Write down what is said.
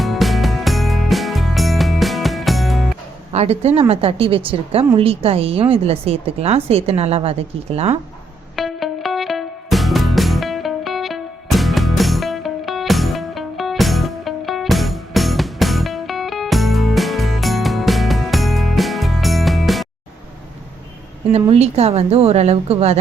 அடுத்து நம்ம தட்டி வச்சுருக்க முள்ளிக்காயையும் இதில் சேர்த்துக்கலாம். சேர்த்து நல்லா வதக்கிக்கலாம். இந்த முள்ளிக்காய் வந்து ஓரளவுக்கு.